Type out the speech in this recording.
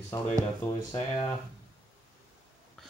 Sau đây là tôi sẽ.